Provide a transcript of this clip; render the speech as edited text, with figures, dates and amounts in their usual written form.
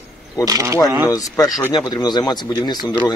От буквально з першого дня потрібно займатися будівництвом дороги.